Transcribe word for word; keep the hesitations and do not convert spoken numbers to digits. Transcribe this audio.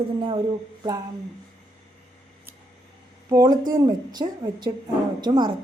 ഇതിനെ ഒരു പ്ലാ പോളിത്തീൻ വെച്ച് വെച്ച് വെച്ച് മറ.